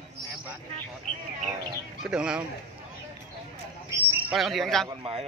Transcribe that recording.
Cứ tưởng là con này con gì anh Giang? Con mái.